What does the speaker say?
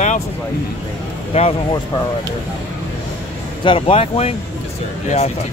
1,000 horsepower right there. Is that a Blackwing? Yes, sir. Yeah, I thought.